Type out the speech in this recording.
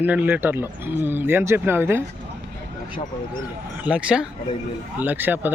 12 లీటర్లు. ఎంత చెప్పినావు ఇది? 1,15,000. లక్ష? 15,000. 1,10.